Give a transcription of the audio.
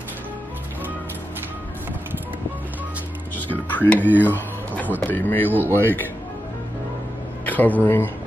Just get a preview of what they may look like covering.